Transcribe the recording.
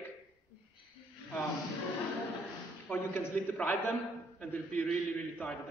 Or you can sleep deprive them, and they'll be really, really tired.